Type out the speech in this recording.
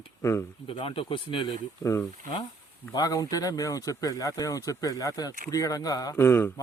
ఇంకా దాంట్లో క్వశ్చనే లేదు. బాగా ఉంటేనే మేము చెప్పేది, లేకపోతే కుడియడంగా.